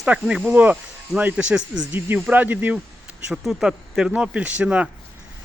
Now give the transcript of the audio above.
Так в них було, знаєте, ще з дідів-прадідів, що тут Тернопільщина.